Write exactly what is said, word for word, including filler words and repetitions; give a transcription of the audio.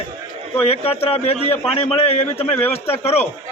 તો એકાત્રા બે દીએ પાણી મળે એવી તમે વ્યવસ્થા કરો.